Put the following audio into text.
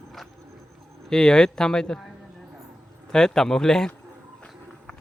हे हयच थांबायचं, थंयच थांबवले.